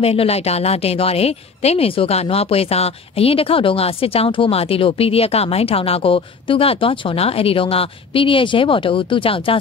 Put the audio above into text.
ပဲလွတ်လိုက်တာလာတင်သွားတယ်။သိန်းလွင်စိုးကနွားပွဲစားအရင်တစ်ခေါက်တုန်းကစစ်ကြောင်းထိုးမှတီလို့ PDF ကမိုင်းထောင်တာကိုသူကသွားချွန်တာအဲ့ဒီတုန်းက PDF ရဲဘော်တဦးသူ့ကြောင့်ကြာ